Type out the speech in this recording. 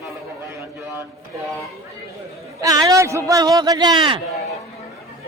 હાલો super હો કટા.